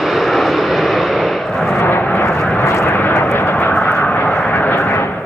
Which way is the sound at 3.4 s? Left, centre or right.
Left.